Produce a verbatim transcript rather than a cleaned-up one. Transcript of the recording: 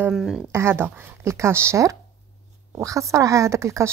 هذا الكاشير، واخا الصراحة هذاك الكاشير.